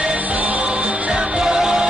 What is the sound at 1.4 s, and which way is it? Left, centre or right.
Music, centre.